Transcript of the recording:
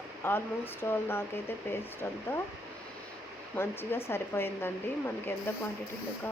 Almost all నాకైతే paste అంతా మంచిగా సరిపోయిందండి. మనకి ఎంత క్వాంటిటీలో.